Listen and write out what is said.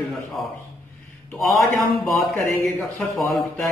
Business Arts। तो आज हम बात करेंगे कि अक्सर सवाल उठता है।